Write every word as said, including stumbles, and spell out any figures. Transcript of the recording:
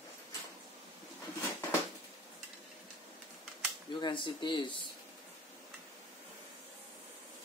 You can see this.